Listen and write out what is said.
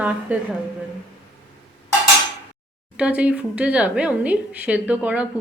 নাড়তে থাকবেন। যেই ফুটে যাবে অমনি সেদ্ধ করা।